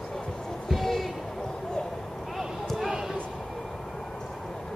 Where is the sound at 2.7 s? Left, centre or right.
Centre.